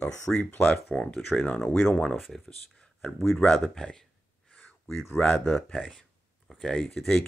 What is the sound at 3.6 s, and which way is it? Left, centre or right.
Speech, centre.